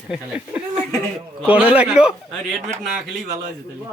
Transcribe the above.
কোনে লাগলো? রেডমেট না খেলেই ভালো হয়েছে তাহলে।